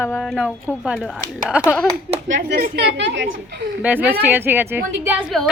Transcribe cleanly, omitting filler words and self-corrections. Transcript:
বাবা, নাও, খুব ভালো। আল্লাহ। ব্যাস ব্যাস, ঠিক আছে, ঠিক আছে। ব্যাস ব্যাস, ঠিক আছে, ঠিক আছে। কোন দিক দিয়ে আসবে?